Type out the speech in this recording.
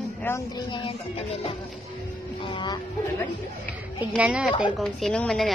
Round 3 niya yan sa kanila. Kaya, tignan na natin kung sinong mananalo.